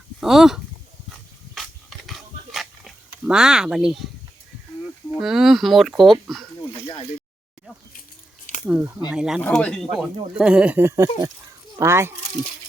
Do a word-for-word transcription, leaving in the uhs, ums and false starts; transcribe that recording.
โอ้ มาบัดนี้ อืมหมดครบ เออเอาให้ร้านคืน ไป